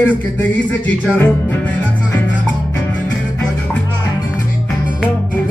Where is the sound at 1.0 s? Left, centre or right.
Left.